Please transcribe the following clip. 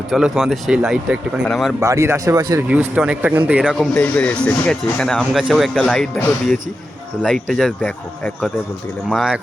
চলো তোমাদের সেই লাইটটা একটুখানি। আর আমার বাড়ির আশেপাশের ভিউজটা অনেকটা কিন্তু এরকম টাইপের এসছে, ঠিক আছে। এখানে আম গাছেও একটা লাইট দেখো দিয়েছি, তো লাইটটা জাস্ট দেখো, এক কথায় বলতে গেলে মা।